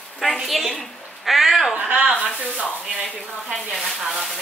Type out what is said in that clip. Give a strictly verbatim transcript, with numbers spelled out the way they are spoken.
มากิน อ้าว อ้าวงั้นฟิลสองยังไงฟิลเอาแค่เดียวนะคะเราจะ